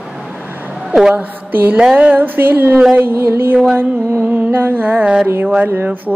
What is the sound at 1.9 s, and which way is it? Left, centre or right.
Mantra, right.